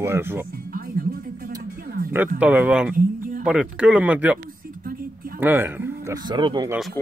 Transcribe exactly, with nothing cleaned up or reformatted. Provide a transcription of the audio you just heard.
Nyt otetaan parit kylmät ja näin. Tässä Rutun kanssa.